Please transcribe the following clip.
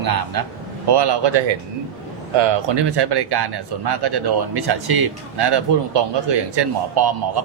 งามนะเพราะว่าเราก็จะเห็น คนที่มาใช้บริการเนี่ยส่วนมากก็จะโดนมิจฉาชีพนะแต่พูดตรงๆก็คืออย่างเช่นหมอปลอมหมอกระ